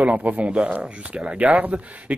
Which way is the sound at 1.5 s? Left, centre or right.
Right.